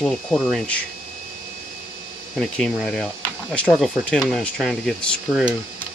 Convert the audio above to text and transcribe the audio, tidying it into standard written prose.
Little quarter inch, and it came right out. I struggled for 10 minutes trying to get the screw.